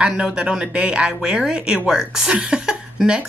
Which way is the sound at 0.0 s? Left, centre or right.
Centre.